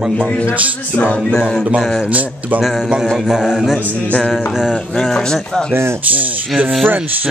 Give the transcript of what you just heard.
The French.